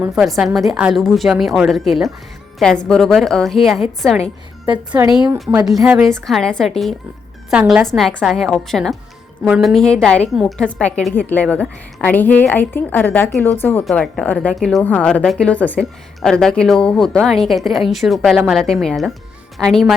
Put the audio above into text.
म्हणून फरसाणमध्ये आलू भुजिया मी ऑर्डर केलं. त्याचबरोबर हे आहेत चणे. तर चणे मधल्या वेळेस खाण्यासाठी चांगला स्नॅक्स आहे ऑप्शन, म्हणून मग मी हे डायरेक्ट मोठंच पॅकेट घेतलं आहे बघा. आणि हे I think अर्धा किलोचं होतं वाटतं, अर्धा किलो, हां अर्धा किलोच असेल, अर्धा किलो होतं आणि काहीतरी 80 रुपयाला मला ते मिळालं. आणि